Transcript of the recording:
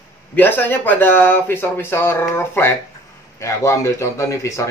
Biasanya pada visor-visor flat, ya gue ambil contoh nih visor.